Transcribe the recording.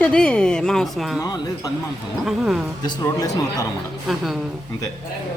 అది మాంసమా? లేదు, పంది మాంసం. జస్ట్ రోట్లు వేసి నూరుతారు అన్నమాట, అంతే.